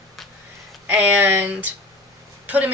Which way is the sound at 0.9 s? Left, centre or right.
Right.